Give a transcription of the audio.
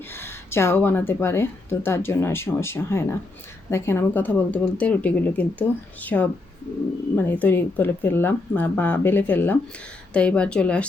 চাও বানাতে পারে, তো তার জন্য আর সমস্যা হয় না। দেখেন আমি কথা বলতে বলতে রুটিগুলো কিন্তু সব মানে তৈরি করে ফেললাম বা বেলে ফেললাম। তো এবার চলে।